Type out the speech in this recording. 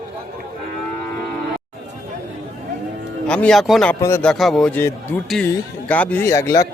আমি এখন আপনাদের দেখাবো যে দুটি গাভী 1 লাখ।